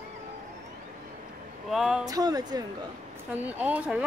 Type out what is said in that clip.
와우. 처음에 찍은 거. 잘.